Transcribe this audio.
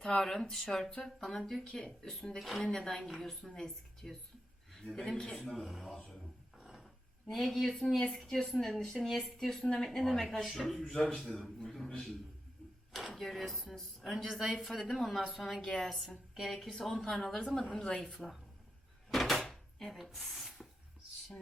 Tarık'ın tişörtü. Bana diyor ki üstündekini neden giyiyorsun ve eskitiyorsun. Dedim ki- Dedim ki demedim, yalan söyleme. Niye giyiyorsun, niye eskitiyorsun dedin işte. Niye eskitiyorsun demek ne demek aşkım? Tişörtü güzelmiş dedim. Uydurma şimdi. Görüyorsunuz. Önce zayıfla dedim, ondan sonra giyersin. Gerekirse 10 tane alırız ama dedim zayıfla. Evet. Şimdi.